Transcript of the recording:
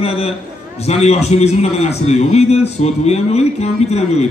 Bizani yoshligimizda bunaqa narsalar yo'q edi, сотовый ham yo'q edi, kompyuter ham yo'q edi.